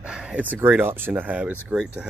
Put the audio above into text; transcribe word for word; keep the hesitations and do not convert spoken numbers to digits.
It's a great option to have. It's great to have.